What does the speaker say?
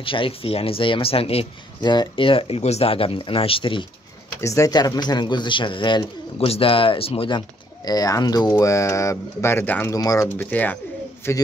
عليك فيه. يعني زي مثلا إيه، زي إيه الجوز ده عجبني أنا هشتريه. إزاي تعرف مثلا الجوز ده شغال، الجوز ده اسمه إيه ده، عنده برد، عنده مرض بتاع. فيديو.